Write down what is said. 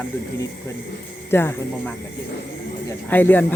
มดุลพินิจเพิ่น จ้ะ เพิ่นบ่มักก็คือเลื่อน ให้เลื่อน